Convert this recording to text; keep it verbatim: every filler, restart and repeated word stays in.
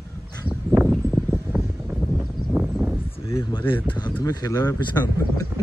तो ये हमारे हाथ में खेला हुआ है पहचान।